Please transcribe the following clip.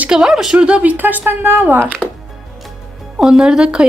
Başka var mı? Şurada birkaç tane daha var. Onları da koyalım.